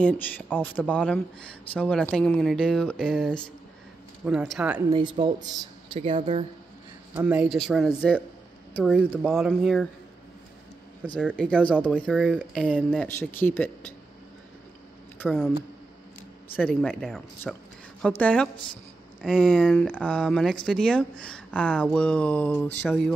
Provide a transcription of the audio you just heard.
Inch off the bottom. So what I think I'm going to do is when I tighten these bolts together, I may just run a zip through the bottom here, because it goes all the way through, and that should keep it from setting back down. So hope that helps. And my next video, I will show you.